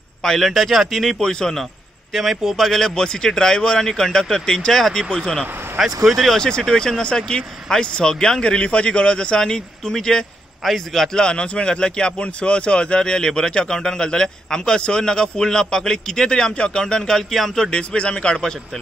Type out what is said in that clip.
पायलटाच्या हातीनूय पयसो ना, ते मागीर पळोवपाक गेल्यार बसीचे ड्रायव्हर आनी कंडक्टर तेंच्याय हाती पयसो ना. आयज खंय तरी अशें सिट्युएशन आसा की आयज सगळ्यांक रिलिफाची गरज आसा आनी तुमी जे आयज घातला अनावन्समेंट घातला की आपूण 6-6 हजार ह्या लेबराच्या अकावंटान घालतले, आमकां 6 नाका फूल ना पाकळी कितें तरी आमच्या अकावंटान घाल की आमचो डेस्पेस आमी काडपाक शकतले.